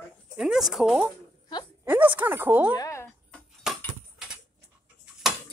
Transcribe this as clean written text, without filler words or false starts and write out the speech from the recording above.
Isn't this cool? Huh? Isn't this kind of cool? Yeah.